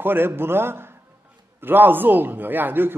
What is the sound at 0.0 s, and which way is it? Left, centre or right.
A man's voice, right.